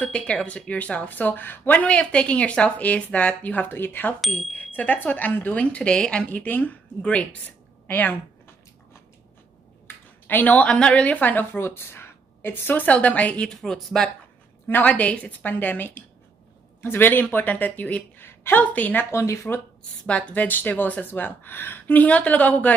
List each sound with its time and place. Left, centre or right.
0.2 s speech: centre
0.5 s speech: left
3.6 s speech: left; by 6.3 s centre
6.3 s speech: left
7.8 s speech: left
9.8 s a woman's voice: left
13.5 s speech: centre
14.7 s speech: left
18.2 s a sound: left
18.6 s speech: left
19.1 s speech: left
20.1 s speech: left